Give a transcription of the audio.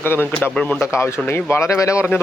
നിങ്ങൾക്ക് ഡബിൾ മുണ്ടൊക്കെ ആവശ്യമുണ്ടെങ്കിൽ വളരെ വില കുറഞ്ഞത്.